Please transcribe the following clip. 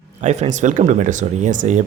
Hi friends, welcome to Metro Story. Yes.